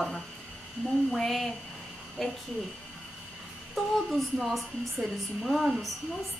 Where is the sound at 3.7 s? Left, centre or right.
Centre.